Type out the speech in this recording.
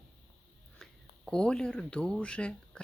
Колір дуже